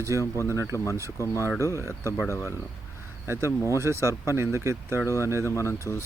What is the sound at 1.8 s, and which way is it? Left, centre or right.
Speech, right.